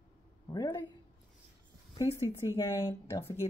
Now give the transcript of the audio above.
Really? Peace, CT gang. Don't forget.